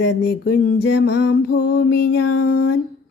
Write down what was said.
നികുഞ്ചമാം ഭൂമി ഞാൻ.